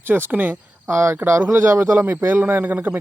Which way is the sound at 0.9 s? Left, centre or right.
Right.